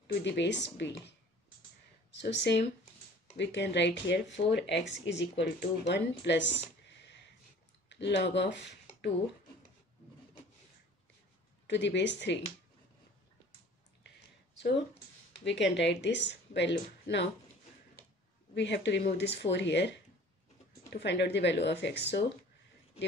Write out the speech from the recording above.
To the base b. So same we can write here 4x is equal to 1 plus log of 2 to the base 3. So we can write this value. Now we have to remove this 4 here to find out the value of x. So